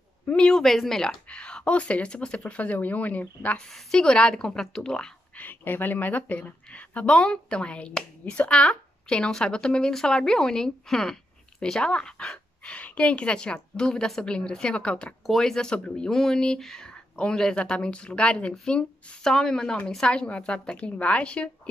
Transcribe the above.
Mil vezes melhor. Ou seja, se você for fazer o Uyuni, dá segurada e comprar tudo lá. E aí vale mais a pena. Tá bom? Então é isso. Ah, quem não sabe, eu também vendo o Salar do Uyuni, hein? Veja lá. Quem quiser tirar dúvidas sobre lembrancinha, qualquer outra coisa, sobre o Uyuni, onde é exatamente os lugares, enfim, só me mandar uma mensagem, meu WhatsApp tá aqui embaixo.